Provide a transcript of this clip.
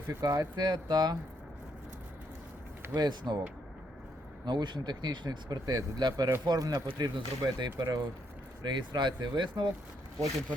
Верифікація та висновок научно-технічної експертизи. Для переоформлення потрібно зробити і перереєстрацію, висновок, потім.